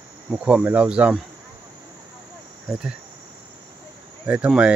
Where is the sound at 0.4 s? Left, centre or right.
Centre.